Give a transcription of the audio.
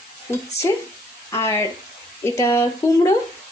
উচ্ছে, আর এটা কুমড়ো।